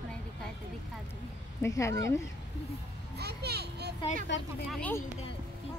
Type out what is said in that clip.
नहीं दिखाए तो दिखा दिए। दिखा दिए ना। शायद पर।